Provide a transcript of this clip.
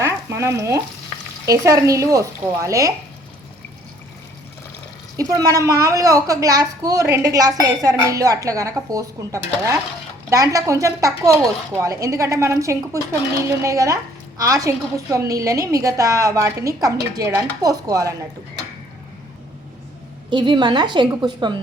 మనము ఎసరు నీళ్ళు పోసుకోవాలి. ఇప్పుడు మనం మామూలుగా ఒక గ్లాస్కు 2 గ్లాసులు ఎసరు నీళ్ళు అట్లా కనుక పోసుకుంటాం కదా, దాంట్లో కొంచెం తక్కువ పోసుకోవాలి. ఎందుకంటే మనం శంకు పుష్పం నీళ్ళు ఉన్నాయి కదా, ఆ శంకు పుష్పం నీళ్ళని మిగతా వాటిని కంప్లీట్ చేయడానికి పోసుకోవాలన్నట్టు. ఇవి మన శంకు పుష్పం.